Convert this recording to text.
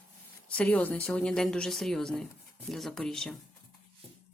Серйозний, сьогодні день дуже серйозний для Запоріжжя.